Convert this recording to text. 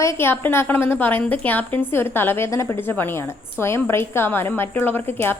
ക്യാപ്റ്റനാക്കണമെന്ന് പറയുന്നത് ക്യാപ്റ്റൻസി ഒരു തലവേദന പിടിച്ച പണിയാണ്. സ്വയം ബ്രേക്ക് ആവാനും മറ്റുള്ളവർക്ക്.